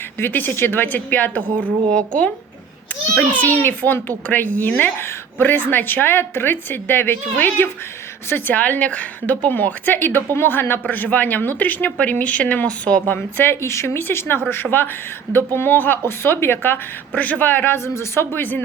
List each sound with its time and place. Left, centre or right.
0.2 s a woman's voice: left
1.9 s a woman's voice: centre
3.3 s a woman's voice: left
13.1 s a woman's voice: left
17.7 s speech: left